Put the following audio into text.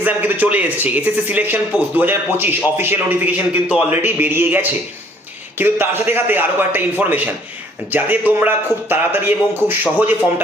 Exam কিন্তু চলে এসেছে। SSC selection post 2025 official notification কিন্তু অলরেডি বেরিয়ে গেছে। কিন্তু তার সাথে সাথে আরও কয়েকটা ইনফরমেশন, যাতে তোমরা খুব তাড়াতাড়ি এবং খুব সহজে ফর্মটা